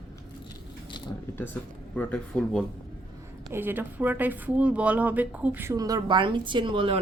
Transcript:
আর এটা আছে পুরোটাই ফুল বল। এই যেটা পুরোটাই ফুল বল হবে, খুব সুন্দর বার্মি চেন বলে।